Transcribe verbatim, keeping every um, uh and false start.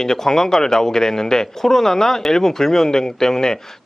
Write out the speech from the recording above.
이제 관광과를 나오게 됐는데 코로나나 일본 불매운동 때문에.